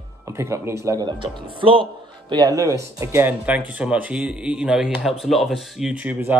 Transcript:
I'm picking up loose Lego that I've dropped on the floor. But yeah, Lewis, again, thank you so much. He, you know, he helps a lot of us YouTubers out.